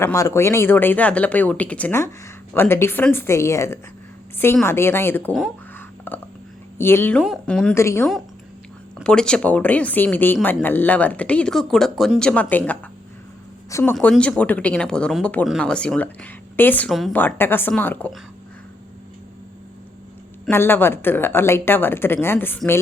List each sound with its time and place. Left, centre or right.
0.0 s a woman's voice: centre
20.4 s a woman's voice: centre